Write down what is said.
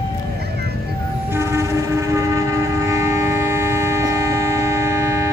(no speech)